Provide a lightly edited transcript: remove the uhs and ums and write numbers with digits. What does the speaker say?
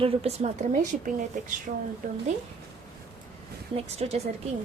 Rupees మాత్రమే, shipping అయితే extra ఉంటుంది. నెక్స్ట్ వచ్చేసరికి.